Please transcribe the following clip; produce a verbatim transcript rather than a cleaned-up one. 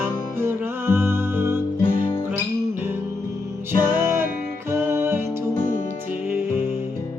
ำเพื่อรัก ครั้งหนึ่งฉันเคยทุ่มเท